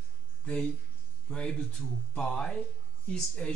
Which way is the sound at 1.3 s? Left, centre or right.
Centre.